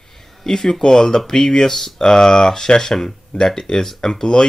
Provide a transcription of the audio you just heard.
If you call the previous session, that is employee.